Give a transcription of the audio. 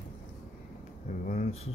이거는.